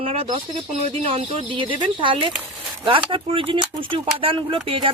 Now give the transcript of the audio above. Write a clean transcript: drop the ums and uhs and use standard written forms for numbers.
আপনারা 10 থেকে 15 দিন অন্তর দিয়ে দেবেন, তাহলে গাছ তার প্রয়োজনীয় পুষ্টি উপাদানগুলো পেয়ে যাবে।